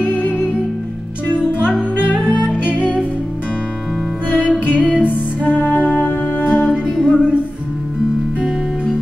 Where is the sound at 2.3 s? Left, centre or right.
Right.